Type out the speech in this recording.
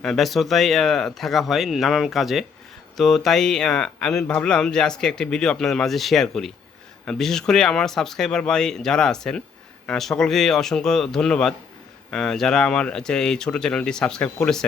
ব্যস্ততায় থাকা হয় নানান কাজে। তো তাই আমি ভাবলাম যে আজকে একটা ভিডিও আপনাদের মাঝে শেয়ার করি। বিশেষ করে আমার সাবস্ক্রাইবার ভাই যারা আছেন, সকলকে অসংখ্য ধন্যবাদ যারা আমার এই ছোটো চ্যানেলটি সাবস্ক্রাইব করেছেন।